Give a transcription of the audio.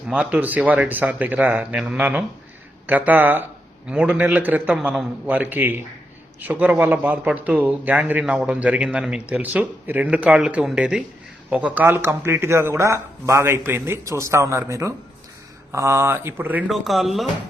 Martur Sivareddy sir దగ్గర నేనున్నాను. గత 3 నెలల క్రితం మనం వారికి షుగర్ వల్ల బాధపడుతూ గ్యాంగ్రీన్ అవ్వడం జరిగిందని మీకు తెలుసు. రెండు కాళ్ళకి ఉండేది, ఒక కాలు కంప్లీట్గా కూడా బాగా అయిపోయింది, చూస్తూ ఉన్నారు మీరు. ఇప్పుడు రెండో కాల్లో